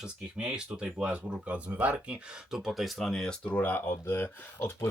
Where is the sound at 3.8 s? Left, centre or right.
Left.